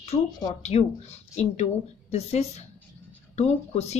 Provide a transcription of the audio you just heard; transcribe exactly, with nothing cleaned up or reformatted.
two cot u into this is two cosecant.